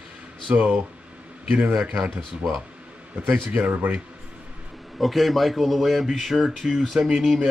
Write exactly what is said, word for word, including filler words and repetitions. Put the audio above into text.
So get into that contest as well. And thanks again, everybody. Okay, Michael and Luann, be sure to send me an email.